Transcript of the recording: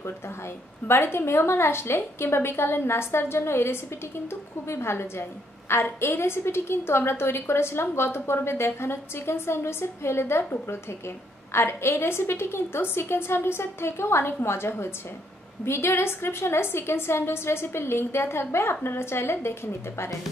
করতে হয়। বাড়িতে মেহমান আসলে কিংবা বিকালের নাস্তার জন্য এই রেসিপিটি কিন্তু খুবই ভালো যায়। আর এই রেসিপিটি কিন্তু আমরা তৈরি করেছিলাম গত পর্বে দেখানো চিকেন স্যান্ডউইচের ফেলে দেওয়া টুকরো থেকে। আর এই রেসিপিটি কিন্তু চিকেন স্যান্ডউইচের থেকেও অনেক মজা হয়েছে। ভিডিও ডেসক্রিপশনে চিকেন স্যান্ডউইচ রেসিপির লিঙ্ক দেওয়া থাকবে, আপনারা চাইলে দেখে নিতে পারেন।